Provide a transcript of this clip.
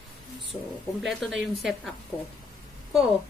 So, kumpleto na yung setup ko.